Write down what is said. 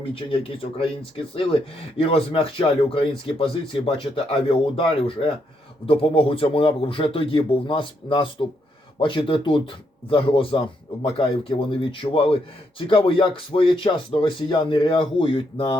Переміщення якісь українські сили і розмягчали українські позиції. Бачите, авіаудари вже в допомогу цьому напрямку. Вже тоді був наступ. Бачите, тут загроза в Макаївці вони відчували. Цікаво, як своєчасно росіяни реагують на.